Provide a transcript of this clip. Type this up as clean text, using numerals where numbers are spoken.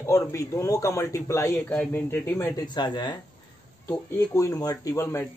और बी दोनों का मल्टीप्लाई एक आइडेंटिटी मैट्रिक्स आ जाए तो ए को इन्वर्टिबल।